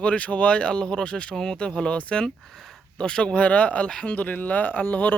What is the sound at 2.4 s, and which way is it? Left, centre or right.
Speech, centre.